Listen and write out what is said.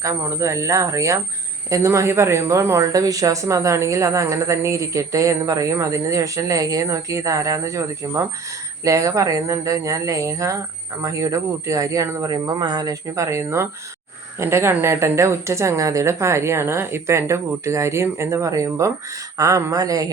പോണതും എല്ലാം അറിയാം എന്ന് മഹി പറയുമ്പോൾ മോളുടെ വിശ്വാസം അതാണെങ്കിൽ അത് അങ്ങനെ തന്നെ ഇരിക്കട്ടെ എന്ന് പറയും. അതിനുശേഷം ലേഖയെ നോക്കി ഇതാരാന്ന് ചോദിക്കുമ്പം ലേഖ പറയുന്നുണ്ട്, ഞാൻ ലേഖ മഹിയുടെ കൂട്ടുകാരിയാണെന്ന് പറയുമ്പോൾ മഹാലക്ഷ്മി പറയുന്നു, എന്റെ കണ്ണേട്ടന്റെ ഉറ്റ ചങ്ങാതിയുടെ ഭാര്യയാണ് ഇപ്പം എന്റെ കൂട്ടുകാരിയും എന്ന് പറയുമ്പം ആ അമ്മ ലേഖ.